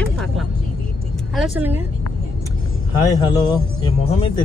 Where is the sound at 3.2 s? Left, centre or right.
Centre.